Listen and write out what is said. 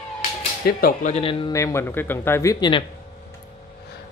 Tiếp tục lên cho anh em mình một cái cần tay VIP nha anh em.